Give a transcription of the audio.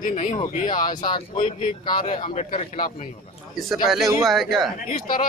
नहीं होगी, ऐसा कोई भी कार्य अम्बेडकर के खिलाफ नहीं होगा। इससे पहले हुआ है क्या? इस तरह?